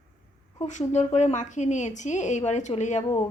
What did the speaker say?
খুব সুন্দর করে মাখিয়ে নিয়েছি। এইবারে চলে যাব।